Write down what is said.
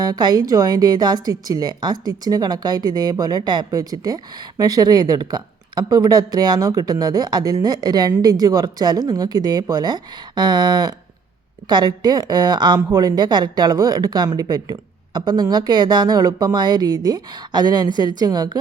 കൈ ജോയിന്റ് ചെയ്ത് ആ സ്റ്റിച്ചില്ലേ, ആ സ്റ്റിച്ചിന് കണക്കായിട്ട് ഇതേപോലെ ടാപ്പ് വെച്ചിട്ട് മെഷർ ചെയ്തെടുക്കാം. അപ്പോൾ ഇവിടെ എത്രയാണോ കിട്ടുന്നത് അതിൽ നിന്ന് 2 ഇഞ്ച് കുറച്ചാലും നിങ്ങൾക്ക് ഇതേപോലെ കറക്റ്റ് ആം ഹോളിന്റെ കറക്റ്റ് അളവ് എടുക്കാൻ വേണ്ടി പറ്റും. അപ്പം നിങ്ങൾക്ക് ഏതാണ് എളുപ്പമായ രീതി അതിനനുസരിച്ച് നിങ്ങൾക്ക്.